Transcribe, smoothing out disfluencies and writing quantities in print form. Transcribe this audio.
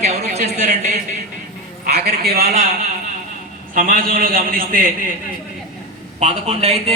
ఎవరు వచ్చేస్తారండి? ఆఖరికి ఇవాళ సమాజంలో గమనిస్తే 11 అయితే.